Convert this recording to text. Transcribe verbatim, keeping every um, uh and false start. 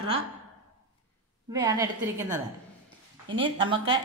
ഇവയാണ് എടുത്തിരിക്കുന്നത്. ഇനി നമുക്ക്.